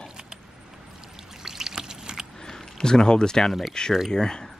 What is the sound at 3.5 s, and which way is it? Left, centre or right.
Speech, centre.